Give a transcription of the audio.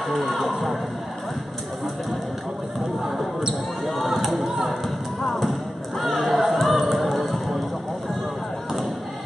Maybe there was something in the air at one point.